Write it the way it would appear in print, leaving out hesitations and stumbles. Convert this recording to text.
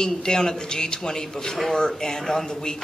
Down at the G20 before and on the week.